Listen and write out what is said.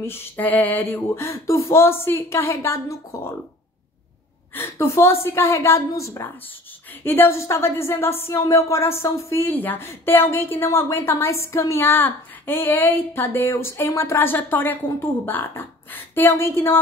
Mistério. Tu fosse carregado no colo. Tu fosse carregado nos braços. E Deus estava dizendo assim ao meu coração: filha, tem alguém que não aguenta mais caminhar. Eita Deus, em uma trajetória conturbada. Tem alguém que não